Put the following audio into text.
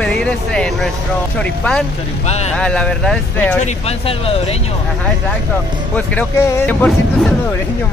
Pedir nuestro choripán. Choripán. Ah, la verdad, Un choripán salvadoreño. Ajá, exacto. Pues creo que es 100% salvadoreño.